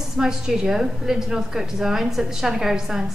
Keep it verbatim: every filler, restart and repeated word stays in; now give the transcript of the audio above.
This is my studio, Belinda Northcote Designs at the Shanagarry Design.